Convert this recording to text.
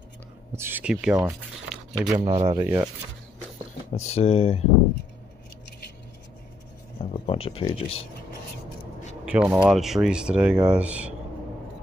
Let's just keep going. Maybe I'm not at it yet. Let's see. I have a bunch of pages. Killing a lot of trees today, guys.